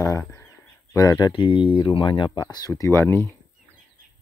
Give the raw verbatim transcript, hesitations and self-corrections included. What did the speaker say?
Berada di rumahnya Pak Sudiwani.